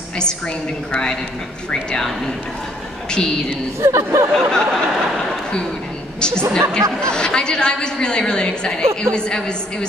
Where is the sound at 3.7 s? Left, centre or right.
Right.